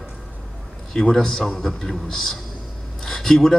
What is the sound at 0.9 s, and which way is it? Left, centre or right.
A man's voice, centre.